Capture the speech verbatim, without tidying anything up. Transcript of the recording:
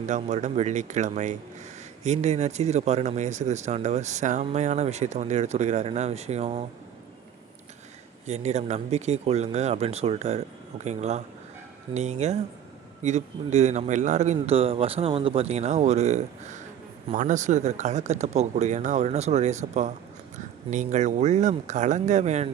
ஐந்தாம் வருடம் வெள்ளிக்கிழமை. இன்றைய நற்செய்தியில் பாருங்க, நம்ம இயேசு கிறிஸ்து ஆண்டவர் செம்மையான விஷயத்தை வந்து எடுத்துரைக்கிறார். என்ன விஷயம்? என்னிடம் நம்பிக்கை கொள்ளுங்க அப்படின்னு சொல்லிட்டாரு. ஓகேங்களா? நீங்கள் இது இது நம்ம எல்லாருக்கும் இந்த வசனம் வந்து பார்த்திங்கன்னா ஒரு மனசில் இருக்கிற கலக்கத்தை போகக்கூடிய. ஏன்னா அவர் என்ன சொல்கிறார், ஏசப்பா நீங்கள் உள்ளம் கலங்க வேண்டாம்.